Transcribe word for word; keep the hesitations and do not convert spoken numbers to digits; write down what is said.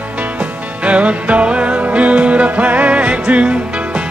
Never knowing who to cling to.